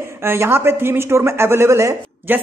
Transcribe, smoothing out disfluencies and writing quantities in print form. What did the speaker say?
यहाँ पे theme store में अवेलेबल है। जैसे।